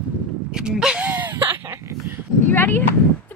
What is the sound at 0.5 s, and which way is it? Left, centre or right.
Speech, centre.